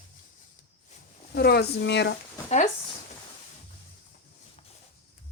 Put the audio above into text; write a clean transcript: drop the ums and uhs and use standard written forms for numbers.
Розмір S.